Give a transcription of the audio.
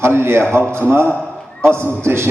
Haliliye halkına asıl teşekkür.